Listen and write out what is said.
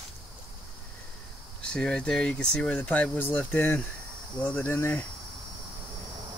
See right there, you can see where the pipe was left in, welded in there.